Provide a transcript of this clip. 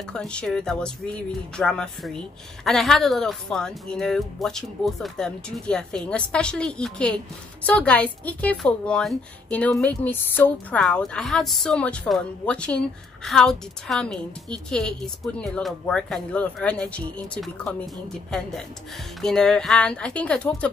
Second show that was really, really drama free, and I had a lot of fun, you know, watching both of them do their thing, especially Ike. So guys, Ike for one, you know, made me so proud. I had so much fun watching how determined Ike is putting a lot of work and a lot of energy into becoming independent, you know. And I think I talked about